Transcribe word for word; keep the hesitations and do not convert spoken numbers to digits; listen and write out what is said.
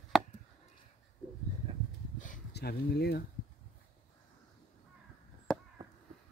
चाबी मिलेगा?